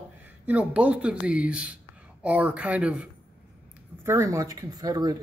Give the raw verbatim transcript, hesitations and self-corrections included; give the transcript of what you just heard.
You know, both of these are kind of very much Confederate.